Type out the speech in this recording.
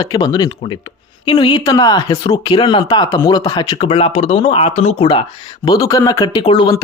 ಬಂದು ನಿಂತ್ಕೊಂಡಿತ್ತು. ಇನ್ನು ಈತನ ಹೆಸರು ಕಿರಣ್ ಅಂತ. ಆತ ಮೂಲತಃ ಚಿಕ್ಕಬಳ್ಳಾಪುರದವನು. ಆತನೂ ಕೂಡ ಬದುಕನ್ನ ಕಟ್ಟಿಕೊಳ್ಳುವಂತ.